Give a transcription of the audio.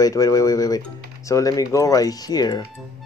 Wait. So let me go right here.